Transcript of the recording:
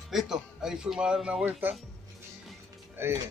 Listo, ahí fuimos a dar una vuelta.